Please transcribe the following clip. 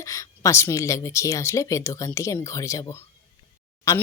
5 minute লাগবে, খেয়ে আসলে ফের দোকান থেকে আমি ঘরে যাব। আমি।